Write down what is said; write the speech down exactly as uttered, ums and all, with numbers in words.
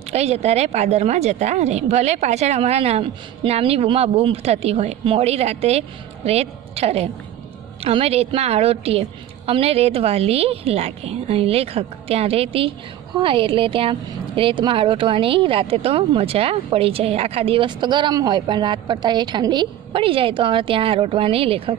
કઈ જતા રહે? પાદરમાં જતા રહે. ભલે પાછળ અમારા નામ નામની બૂમા બૂમ થતી હોય. મોડી રાતે રેત ઠરે, અમે રેતમાં આળોટીએ, અમને રેત વહાલી લાગે. અહીં લેખક ત્યાં રેતી હોય એટલે ત્યાં રેતમાં આળોટવાની રાતે તો મજા પડી જાય. આખા દિવસ તો ગરમ હોય, પણ રાત પડતા એ ઠંડી પડી જાય, તો ત્યાં આરોટવાની લેખક.